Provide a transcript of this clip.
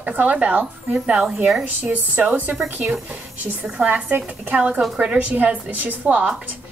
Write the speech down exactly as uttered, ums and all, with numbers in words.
I call her Belle. We have Belle here. She is so super cute. She's the classic calico critter. She has, she's flocked.